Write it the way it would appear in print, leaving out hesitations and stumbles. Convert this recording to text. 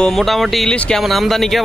মোটামুটি ইলিশ কেমন আমদানি কেমন?